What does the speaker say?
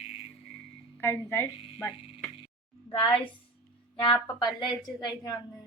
കഴിഞ്ഞു guys, bye guys. ഞാൻ അപ്പം പല്ലഴിച്ച് കഴിഞ്ഞ് വന്ന്.